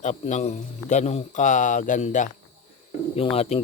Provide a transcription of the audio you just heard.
Up ng ganong kaganda yung ating.